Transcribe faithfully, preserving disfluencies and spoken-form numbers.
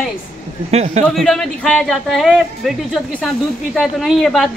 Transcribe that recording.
जो वीडियो में दिखाया जाता है बेटी चोद के साथ दूध पीता है, तो नहीं, ये बात।